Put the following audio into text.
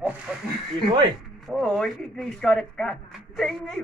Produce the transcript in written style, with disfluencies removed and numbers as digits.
E foi? Foi, que história, cara. Tem.